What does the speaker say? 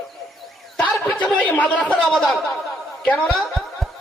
তার পিছনে এই মাদ্রাসার অবদান। কেননা